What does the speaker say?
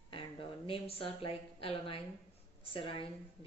And names are like alanine, serine,